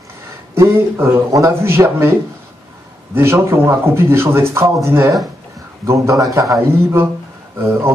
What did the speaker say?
Et on a vu germer des gens qui ont accompli des choses extraordinaires, donc dans la Caraïbe, en